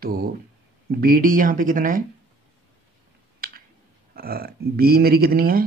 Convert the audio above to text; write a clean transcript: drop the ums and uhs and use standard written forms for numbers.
तो BD यहाँ पे कितना है, B मेरी कितनी है?